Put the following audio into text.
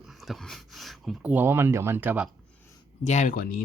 แต่ผมกลัวว่ามันเดี๋ยวมันจะแบบ แย่ไปกว่านี้